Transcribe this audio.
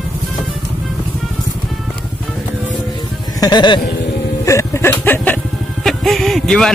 Gimana?